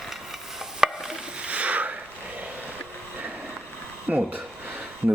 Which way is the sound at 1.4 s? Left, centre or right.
Right.